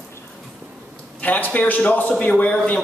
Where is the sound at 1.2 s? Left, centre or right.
Left.